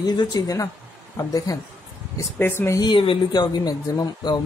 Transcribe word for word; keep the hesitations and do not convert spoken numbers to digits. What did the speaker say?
ये जो चीज़ है ना, आप देखें स्पेस में ही ये वैल्यू क्या होगी, मैक्सिमम।